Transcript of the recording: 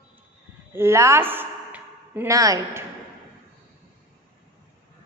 Last night.